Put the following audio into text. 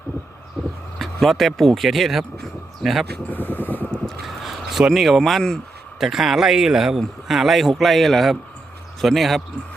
รอแต่ปลูกเขียเทศครับ นะครับ สวนนี่ก็ประมาณจาก5 ไร่แหละครับผม5 ไร่6 ไร่แหละครับ สวนนี้ครับ